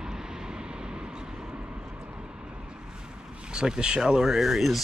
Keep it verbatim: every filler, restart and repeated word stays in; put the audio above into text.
Looks like the shallower areas.